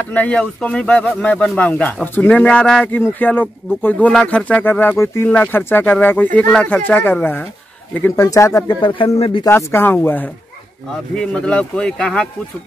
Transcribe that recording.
नहीं है उसको भी मैं बनवाऊंगा। अब सुनने में आ रहा है कि मुखिया लोग कोई 2 लाख खर्चा कर रहा है, कोई 3 लाख खर्चा कर रहा है, कोई 1 लाख खर्चा कर रहा है, लेकिन पंचायत आपके प्रखंड में विकास कहाँ हुआ है? अभी मतलब कोई कहाँ कुछ।